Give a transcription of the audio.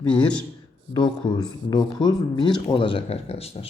1, 9, 9, 1 olacak arkadaşlar.